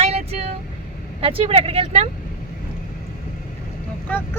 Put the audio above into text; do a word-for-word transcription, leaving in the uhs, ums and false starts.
Hi Lachhu. Lachhu, ఇప్పుడు ఎక్కడికి వెళ్తున్నాం?